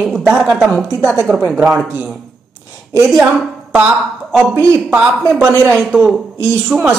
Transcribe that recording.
उद्धारकर्ता मुक्तिदाता के रूप में ग्रहण किए हैं। यदि हम पाप अब भी पाप में बने रहें तो यीशु।